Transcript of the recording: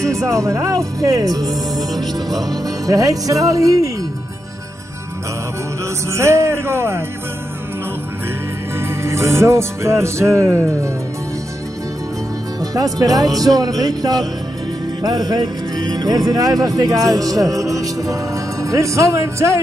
Zusammen, auf geht's! Wir hängen alle ein. Sehr gut. Super schön. Und das bereits schon am Mittag. Perfekt. Wir sind einfach die Geilsten. Willkommen im J.